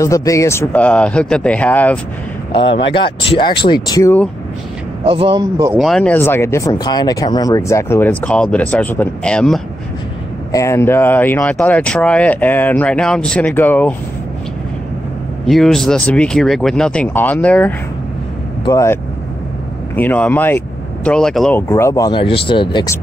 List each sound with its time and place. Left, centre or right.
0.0 s speech: centre
2.5 s speech: centre
5.0 s speech: centre
5.8 s speech: centre
15.4 s speech: centre
20.0 s speech: centre